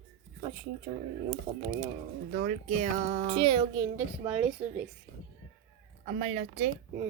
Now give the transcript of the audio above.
아, 진짜 이 오빠 뭐야. 넣을게요. 뒤에 여기 인덱스 말릴 수도 있어. 안 말렸지? 응.